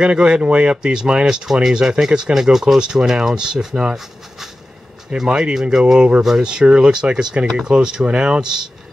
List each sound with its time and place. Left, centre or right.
0.0 s speech: centre